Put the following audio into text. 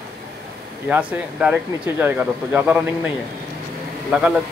यहाँ से डायरेक्ट नीचे जाएगा दोस्तों, ज़्यादा रनिंग नहीं है।